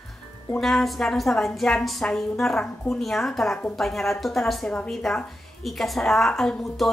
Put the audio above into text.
Unes ganes de venjança i una rancúnia que l'acompanyarà tota la seva vida i que serà el motor.